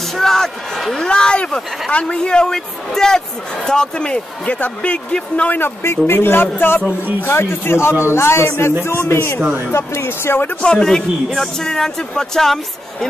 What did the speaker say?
Track live, and we're here with Stets. Talk to me. Get a big gift now in a big, big laptop, courtesy of Lime. Let's zoom in. So please share with the public. You know, chilling and for champs. You